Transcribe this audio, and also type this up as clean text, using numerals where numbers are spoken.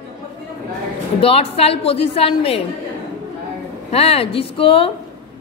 Dorsal position में, हाँ, जिसको।